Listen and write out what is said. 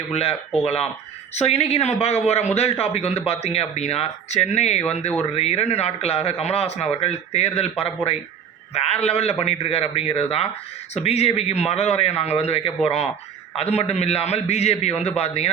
வீடியோக்குள்ளே போகலாம். ஸோ இன்றைக்கி நம்ம பார்க்க போகிற முதல் டாபிக் வந்து பார்த்தீங்க அப்படின்னா, சென்னையை வந்து ஒரு 2 நாட்களாக கமலஹாசன் அவர்கள் தேர்தல் பரப்புரை வேறு லெவலில் பண்ணிகிட்டு இருக்காரு அப்படிங்கிறது தான். ஸோ பிஜேபிக்கு மலர்வரையை நாங்கள் வந்து வைக்க போகிறோம். அது மட்டும் இல்லாமல் பிஜேபியை வந்து பார்த்தீங்கன்னா